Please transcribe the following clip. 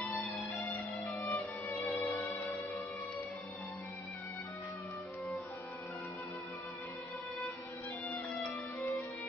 (no speech)